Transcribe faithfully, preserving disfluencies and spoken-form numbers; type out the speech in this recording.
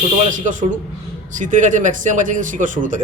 ছোটোবেলা শিকড় সরু, শীতের গাছে ম্যাক্সিমাম গাছে কিন্তু শিকড় সরু থাকে।